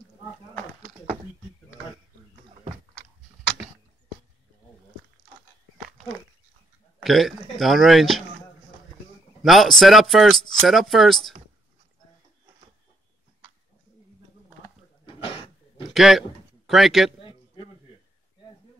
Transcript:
Okay, downrange. Now set up first. Set up first. Okay, crank it.